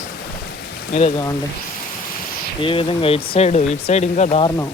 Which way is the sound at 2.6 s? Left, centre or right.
Left.